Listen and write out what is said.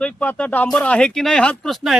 तो एक पाहता डांबर आहे की नाही हाच प्रश्न आहे.